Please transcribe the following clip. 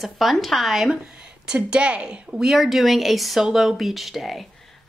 It's a fun time. Today, we are doing a solo beach day.